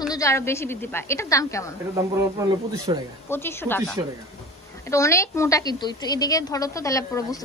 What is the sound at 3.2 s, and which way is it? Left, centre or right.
Speech, centre.